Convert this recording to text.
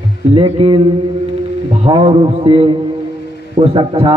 लेकिन भाव रूप से वो साक्षात।